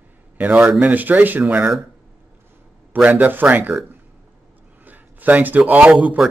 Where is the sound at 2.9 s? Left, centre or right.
Right.